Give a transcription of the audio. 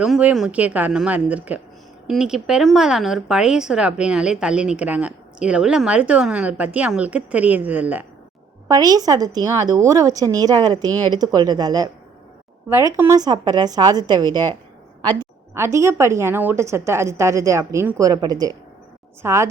ரொம்பவே முக்கிய காரணமாக இருந்திருக்கு. இன்றைக்கி பெரும்பாலானோர் பழைய சோறு அப்படின்னாலே தள்ளி நிற்கிறாங்க. இதில் உள்ள மருத்துவ குணங்களை பற்றி அவங்களுக்கு தெரியறதில்ல. பழைய சாதத்தையும் அது ஊற வச்ச நீராகாரத்தையும் எடுத்துக்கொள்றதால வழக்கமாக சாப்பிட்ற சாதத்தை விட அதிகப்படியான ஊட்டச்சத்தை அது தருது அப்படின்னு கூறப்படுது. சாதம்.